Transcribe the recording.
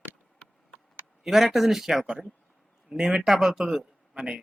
এবার একটা জিনিস খেয়াল করেন, নেমেরটা আপাতত মানে।